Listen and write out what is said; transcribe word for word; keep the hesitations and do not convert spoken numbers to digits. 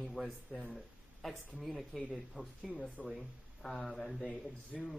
He was then excommunicated posthumously, um, and they exhumed.